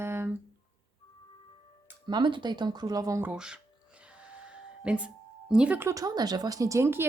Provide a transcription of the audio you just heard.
Mamy tutaj tą królową róż. Więc niewykluczone, że właśnie dzięki